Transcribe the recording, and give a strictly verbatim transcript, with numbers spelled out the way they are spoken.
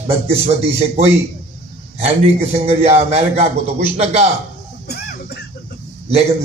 बदकिस्मती से कोई हेनरी किसिंगर या अमेरिका को तो कुछ न कहा, लेकिन।